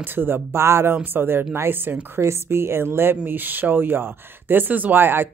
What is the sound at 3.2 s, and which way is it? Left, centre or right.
Speech, right.